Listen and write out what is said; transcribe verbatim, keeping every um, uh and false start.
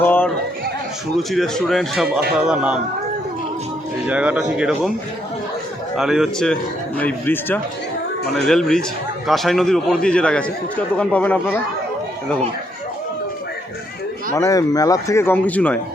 ঘর, সুরুচি রেস্টুরেন্ট, সব আলাদা আলাদা নাম। এই জায়গাটা ঠিক এরকম। আর এই হচ্ছে এই ব্রিজটা, মানে রেল ব্রিজ, কাঁসাই নদীর ওপর দিয়ে যেটা গেছে। ফুচকার দোকান পাবেন আপনারা। এই দেখুন, মানে মেলার থেকে কম কিছু নয়।